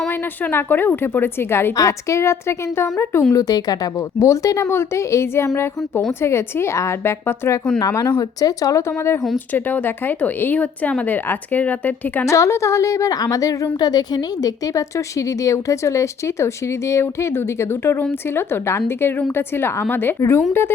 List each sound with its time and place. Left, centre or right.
0.1 s speech: left
1.7 s a woman's voice: left
3.3 s speech: left
4.2 s a woman's voice: left
7.8 s speech: left
9.5 s speech: left
12.2 s a woman's voice: left
13.7 s a woman's voice: left